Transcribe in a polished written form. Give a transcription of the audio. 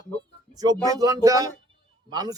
24 ঘন্টা মানুষ।